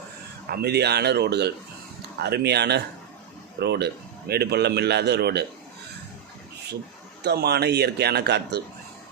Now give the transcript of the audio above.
அமைதியான ரோடுகள், அருமையான ரோடு, மேடு பள்ளம் இல்லாத ரோடு, சுத்தமான இயற்கையான காற்று.